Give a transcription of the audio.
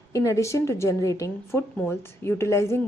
In addition to generating foot molds utilizing